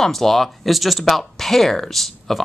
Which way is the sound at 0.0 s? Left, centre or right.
Centre.